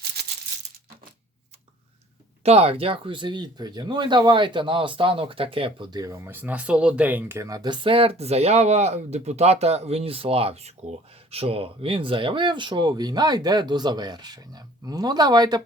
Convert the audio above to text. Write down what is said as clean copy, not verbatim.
Так, дякую за відповіді. Ну і давайте наостанок таке подивимось. На солоденьке, на десерт заява депутата Веніславського, що він заявив, що війна йде до завершення. Ну, давайте.